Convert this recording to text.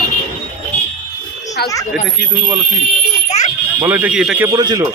এটা কি তুমি বলো, কি বলো, এটা কি? এটা কে পড়েছিল?